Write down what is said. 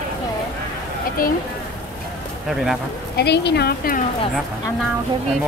Okay. I think Have enough, huh? I think enough now. Yes. Enough, huh? And now heavy. And